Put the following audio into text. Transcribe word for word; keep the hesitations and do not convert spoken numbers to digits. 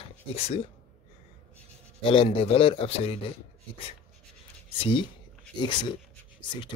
X ln de valeur absolue de x si x.